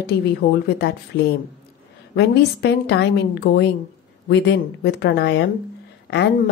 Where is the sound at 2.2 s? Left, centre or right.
Left.